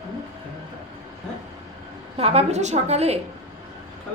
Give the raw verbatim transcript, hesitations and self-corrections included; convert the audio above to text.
হ্যাঁ। ভাপা পিঠা সকালে।